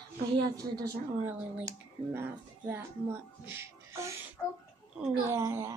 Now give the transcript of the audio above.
But he actually doesn't really like math that much. Yeah.